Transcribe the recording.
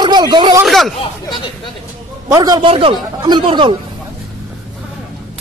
Borgol, borgol, borgol. Borgol, borgol. Ambil borgol.